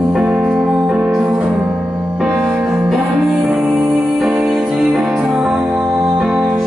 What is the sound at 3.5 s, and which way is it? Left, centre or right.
Music, right.